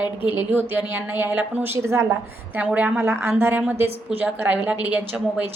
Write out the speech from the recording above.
Light गेलेली होती आणि यांना यायला पण उशीर झाला, त्यामुळे आम्हाला अंधाऱ्यामध्येच पूजा करावी लागली. यांच्या मोबाईलची.